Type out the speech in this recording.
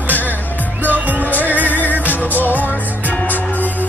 Man, never raising a voice.